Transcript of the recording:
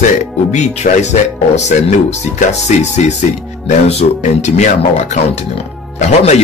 Sɛ obi try sɛ ɔresend wo sika seeseesei, nanso ntumi amma w'account no mu. Ɛhɔ na.